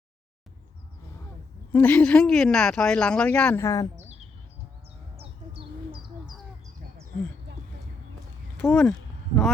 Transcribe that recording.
ทั้งยืนหน้าถอยหลังแล้วย่านหาน พูน.